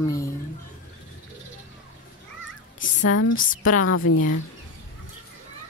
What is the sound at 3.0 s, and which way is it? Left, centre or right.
Speech, left.